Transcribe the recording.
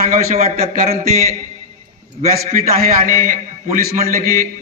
सांगाविषयी वाटतात, कारण ते व्यासपीठ आहे आणि पोलीस म्हणले की.